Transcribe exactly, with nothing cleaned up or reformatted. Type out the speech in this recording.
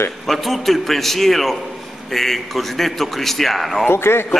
Ma tutto il pensiero eh, cosiddetto cristiano. Con che? Con